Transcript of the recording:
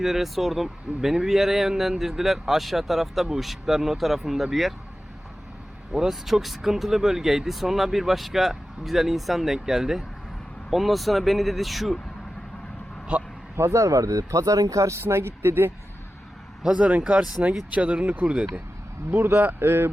Sordum. Beni bir yere yönlendirdiler. Aşağı tarafta, bu ışıkların o tarafında bir yer. Orası çok sıkıntılı bölgeydi. Sonra bir başka güzel insan denk geldi. Ondan sonra beni dedi, şu pazar var dedi. Pazarın karşısına git dedi. Pazarın karşısına git, çadırını kur dedi. Burada.